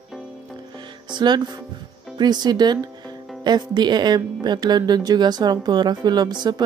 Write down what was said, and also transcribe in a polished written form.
Selain Presiden FDAM, Matt London juga seorang pengarah film.